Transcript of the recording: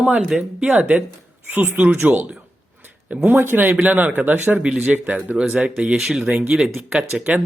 Normalde bir adet susturucu oluyor. Bu makineyi bilen arkadaşlar bileceklerdir. Özellikle yeşil rengiyle dikkat çeken.